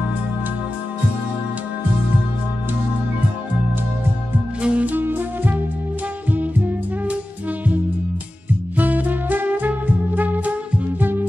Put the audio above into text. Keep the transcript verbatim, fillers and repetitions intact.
(no speech)